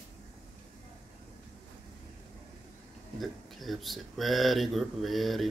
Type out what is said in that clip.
The KFC, very good, very.